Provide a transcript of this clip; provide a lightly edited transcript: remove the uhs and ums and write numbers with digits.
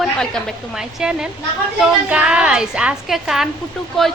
Welcome back to my channel. তো guys, আজকে কানপুটু কই।